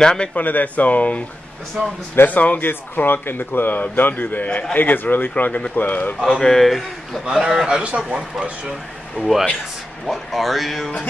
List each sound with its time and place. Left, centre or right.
0.0 s speech: centre
0.3 s speech: left
2.2 s speech: left
2.7 s speech: left
6.3 s speech: centre
7.2 s a man's voice: centre
9.2 s speech: centre